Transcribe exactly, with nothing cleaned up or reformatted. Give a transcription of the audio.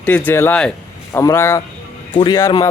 জেলায় আমরা কুরিয়ার।